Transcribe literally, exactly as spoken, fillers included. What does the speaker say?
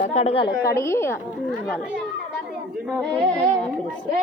కడగాలి, కడిగి ఇవ్వాలి. యాపిల్స్.